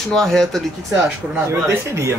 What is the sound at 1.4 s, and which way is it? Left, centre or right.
Speech, right.